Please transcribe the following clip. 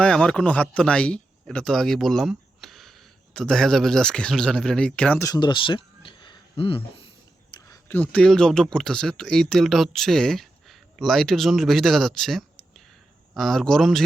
আমার কোনো হাত তো নাই, এটা তো আগেই বললাম। তো দেখা যাবে যে আজকে নুরজাহানের বিরিয়ানি ঘ্রাণ তো সুন্দর আসছে, কিন্তু তেল জবজব করতেছে। তো এই তেলটা হচ্ছে লাইটের জন্য বেশি দেখা যাচ্ছে, আর গরম।